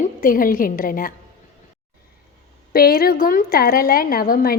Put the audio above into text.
திகழ்கின்றன. பெருகும் தரள நவமணி.